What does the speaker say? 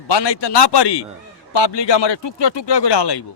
বানাইতে না পারি, পাবলিক আমারে টুকরা টুকরা করে হালাইব।